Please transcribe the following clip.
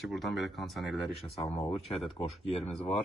Buradan belə kondisionerləri işə salmaq olur. 2 ədəd qoşqu yerimiz var.